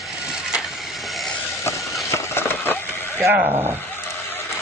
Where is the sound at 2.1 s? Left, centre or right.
Left.